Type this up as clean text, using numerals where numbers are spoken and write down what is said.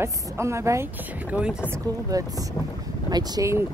On my bike going to school, but my chain